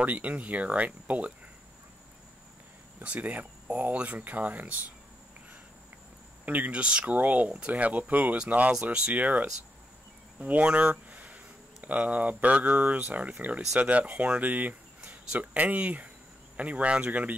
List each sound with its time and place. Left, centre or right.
0.0 s speech: right
3.0 s speech: right
6.4 s speech: right